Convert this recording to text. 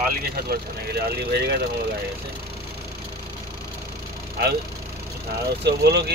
अली के साथ बात करने के लिए। अली भेजेगा तो हम लोग आएगा। हाँ, उसको बोलो कि।